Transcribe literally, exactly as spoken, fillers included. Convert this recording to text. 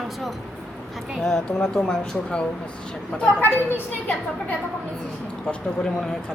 মাংস থাকে। হ্যাঁ, তোমরা তো মাংস খাও, শাক পাতা খাচ্ছ। তরকারি নিস নাই কেন? তরকারি এত কম নিছিস? কষ্ট করে মনে হয়।